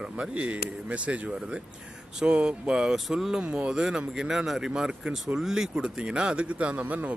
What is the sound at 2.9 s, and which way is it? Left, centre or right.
Speech, centre.